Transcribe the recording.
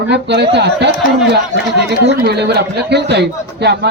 Warm up करायचं आताच करून घ्या, म्हणजे जेणेकरून वेळेवर आपल्याला खेळता येईल. ते आम्हा.